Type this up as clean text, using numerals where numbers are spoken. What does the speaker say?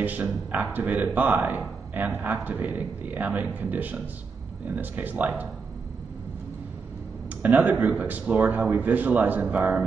Activated by and activating the ambient conditions, in this case light. Another group explored how we visualize environments.